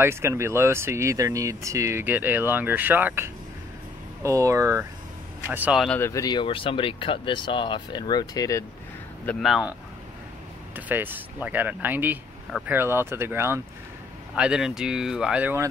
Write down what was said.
Bike's going to be low, so you either need to get a longer shock, or I saw another video where somebody cut this off and rotated the mount to face like at a 90 or parallel to the ground. I didn't do either one of